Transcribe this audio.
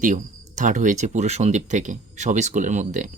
Third হয়েছে পুরো সন্দ্বীপ থেকে সব স্কুলের মধ্যে।